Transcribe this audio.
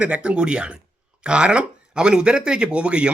രക്തം കൂടിയാണ്. കാരണം അവൻ ഉദരത്തിലേക്ക് പോവുകയും.